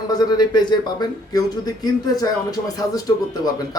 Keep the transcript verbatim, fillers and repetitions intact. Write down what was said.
বাজারের এই পেজে পাবেন। কেউ যদি কিনতে চায়, অনেক সময় সাজেস্টও করতে পারবেন।